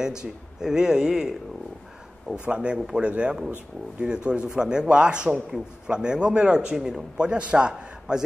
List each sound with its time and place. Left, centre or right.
0.0 s a man's voice: centre
2.4 s a man's voice: right
7.2 s a man's voice: centre